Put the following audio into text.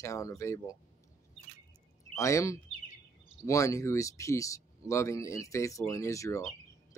Town of Abel. I am one who is peace loving and faithful in Israel.